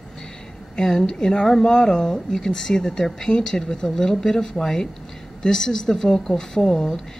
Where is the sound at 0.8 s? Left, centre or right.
Centre.